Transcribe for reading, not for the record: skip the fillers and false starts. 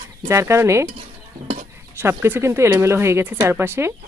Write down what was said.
যার কারণে সব কিছু কিন্তু এলোমেলো হয়ে গেছে চারপাশে।